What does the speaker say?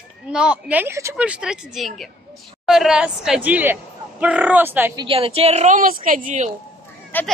Но я не хочу больше тратить деньги. Раз сходили, просто офигенно. Теперь Рома сходил. Это